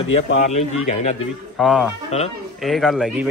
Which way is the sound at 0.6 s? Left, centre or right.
Left.